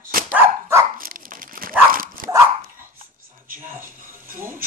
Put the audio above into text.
Is that Jet?